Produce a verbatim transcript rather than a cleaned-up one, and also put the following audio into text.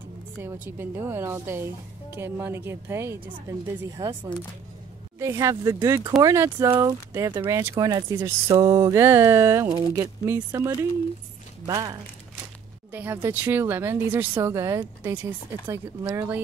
Say what you've been doing all day. Get money, get paid. Just been busy hustling. They have the good corn nuts though. They have the ranch corn nuts. These are so good. We'll get me some of these. Bye. They have the true lemon. These are so good. They taste, it's like literally